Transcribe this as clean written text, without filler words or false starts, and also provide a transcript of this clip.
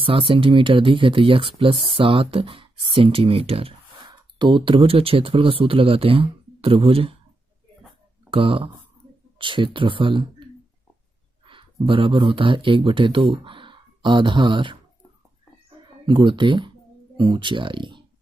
7 centimetre अधिक है, तो x plus 7 centimetre. तो त्रिभुज का क्षेत्रफल का सूत्र लगाते हैं। त्रिभुज का क्षेत्रफल बराबर होता है 1/2 आधार गुणते ऊंचाई।